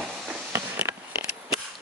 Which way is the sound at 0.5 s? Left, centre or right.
Right.